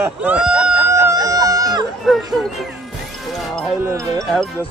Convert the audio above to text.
Wow, I live.